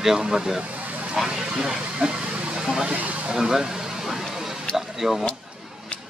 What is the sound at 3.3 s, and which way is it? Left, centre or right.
Speech, centre.